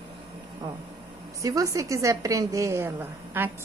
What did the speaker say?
Ó, se você quiser prender ela aqui.